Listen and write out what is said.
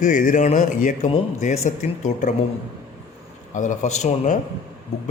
எதிரான இயக்கமும் தேசத்தின் தோற்றமும். அதில் ஃபஸ்ட்டு ஒன்று புக்.